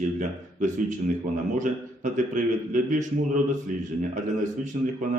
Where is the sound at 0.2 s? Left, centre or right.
Right.